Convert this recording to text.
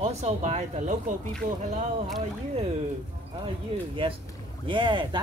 Also by the local people. Hello, how are you? How are you? Yes. Yeah.